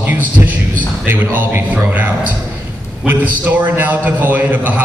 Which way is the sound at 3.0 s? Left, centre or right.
Right.